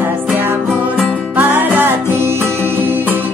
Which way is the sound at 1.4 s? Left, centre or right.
Right.